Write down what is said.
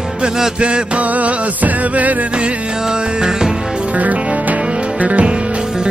Miletê ma sever nîyay.